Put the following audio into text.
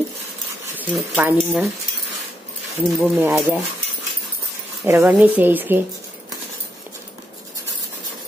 इसमें पानी ना नींबू में आ जाए। रगड़ने से इसके।